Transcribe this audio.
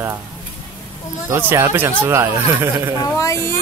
躲起来不想出来了。卡哇伊。